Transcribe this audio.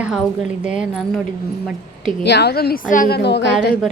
ಹಾವುಗಳಿದೆ ನಾನು ನೋಡಿದ ಮಟ್ಟಿಗೆ. ಯಾವ್ದು ಮಿಸ್ ಆಗಲ್ಲ ಅಲ್ಲಿ ನಾವು ಹೋಗೈತೆ. ಕಾರಲ್ಲಿ.